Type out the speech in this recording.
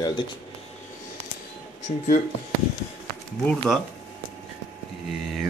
Geldik. Çünkü burada.